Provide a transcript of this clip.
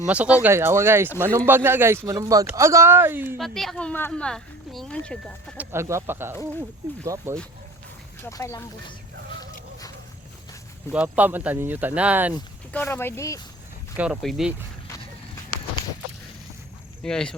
Masuko guys, awa guys. Manumbag na guys, manumbag. Agay! Pati akong mama. Ningon siya gwapa. Ah, gwapa ka. Oh, gwapa eh. Gwapa lambos. Gwapa man tanin ninyo tanan. Ikaw ra bay di. Ikaw ra pwede. Guys,